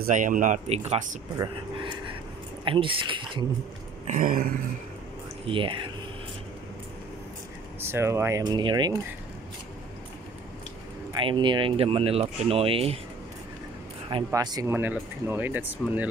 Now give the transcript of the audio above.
I am not a gossiper. I'm just kidding. Yeah. So I am nearing the Manila Pinoy. I'm passing Manila Pinoy. That's Manila.